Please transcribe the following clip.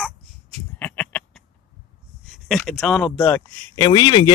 Donald Duck. And we even get